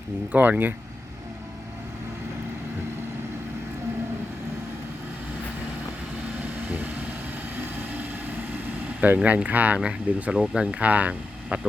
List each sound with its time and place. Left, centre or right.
0.3 s speech: right
6.4 s vehicle: right
7.6 s speech: right